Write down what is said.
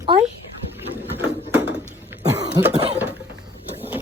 Ay.